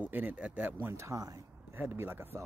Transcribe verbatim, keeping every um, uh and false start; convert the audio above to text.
In it at that one time. It had to be like a thousand.